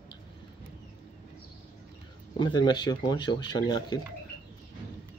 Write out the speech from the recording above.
ومثل ما تشوفون، شوفوا شلون ياكل.